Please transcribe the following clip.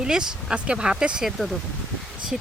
ইলিশ আজকে ভাতে সেদ্ধ দেবো।